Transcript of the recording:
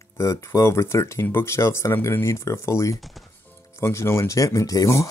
The 12 or 13 bookshelves that I'm going to need for a fully functional enchantment table.